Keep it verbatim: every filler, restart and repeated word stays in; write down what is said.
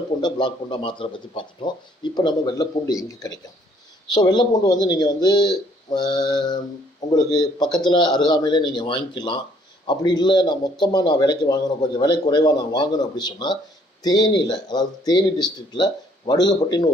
பூண்டை பிளாக் பூண்டா மாத்திரை பற்றி பார்த்துட்டோம். இப்போ நம்ம வெள்ளைப்பூண்டு எங்கே கிடைக்கும்? ஸோ வெள்ளைப்பூண்டு வந்து நீங்கள் வந்து உங்களுக்கு பக்கத்தில் அருகாமையிலே நீங்கள் வாங்கிக்கலாம். அப்படி இல்லை நான் மொத்தமாக நான் விலைக்கு வாங்கணும், கொஞ்சம் விலை குறைவாக நான் வாங்கணும் அப்படின்னு சொன்னால் தேனியில், அதாவது தேனி டிஸ்ட்ரிக்டில் வடுகப்பட்டின்னு.